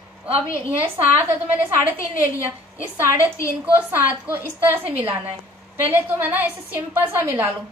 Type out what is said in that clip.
अब यह 7 है तो मैंने 3.5 ले लिया। इस 3.5 को 7 को इस तरह से मिलाना है। पहले तुम है ना इसे सिंपल सा मिला लो।